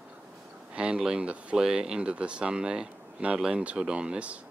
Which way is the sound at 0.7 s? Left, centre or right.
Centre.